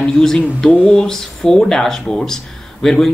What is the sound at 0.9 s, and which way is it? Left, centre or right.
Speech, centre.